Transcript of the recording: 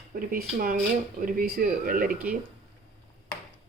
ഒരു പീസ് മാങ്ങയും ഒരു പീസ് വെള്ളരിക്കയും.